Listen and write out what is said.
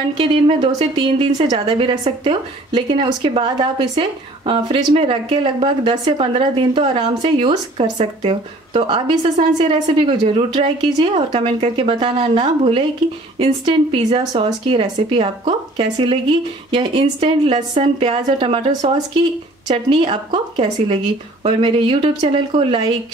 ठंड के दिन में 2 से 3 दिन से ज़्यादा भी रख सकते हो, लेकिन उसके बाद आप इसे फ्रिज में रख के लगभग 10 से 15 दिन तो आराम से यूज़ कर सकते हो। तो आप इस आसान से रेसिपी को ज़रूर ट्राई कीजिए और कमेंट करके बताना ना भूलें कि instant pizza sauce की रेसिपी आपको कैसी लगी या इंस्टेंट लहसुन प्याज और टमाटर सॉस की चटनी आपको कैसी लगी। और मेरे यूट्यूब चैनल को लाइक,